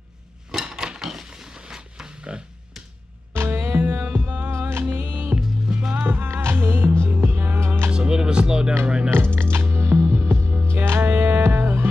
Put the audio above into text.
Okay. It's a little bit slowed down right now. Yeah.